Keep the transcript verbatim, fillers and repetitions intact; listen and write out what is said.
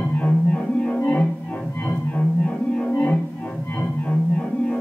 (no speech)